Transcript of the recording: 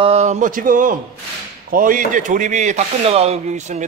뭐 지금 거의 이제 조립이 다 끝나가고 있습니다.